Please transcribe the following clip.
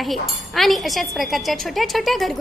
आहे. आणि अशाच प्रकारच्या छोट्या छोट्या घरगुती.